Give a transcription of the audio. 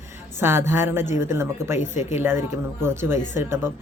സാധാരണ ജീവിതത്തിൽ നമുക്ക് പൈസയൊക്കെ ഇല്ലാതിരിക്കുമ്പോൾ നമുക്ക് കുറച്ച് പൈസ കിട്ടുമ്പം.